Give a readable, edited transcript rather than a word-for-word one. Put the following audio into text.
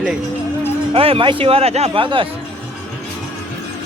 એ માસી વાળા જ્યાં ભાગસ.